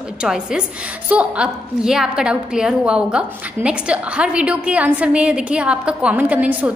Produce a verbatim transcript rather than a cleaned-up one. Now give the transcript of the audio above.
choices. So अब ये आपका डाउट क्लियर हुआ होगा। नेक्स्ट, हर वीडियो के आंसर में देखिए आपका कॉमन कमेंट्स।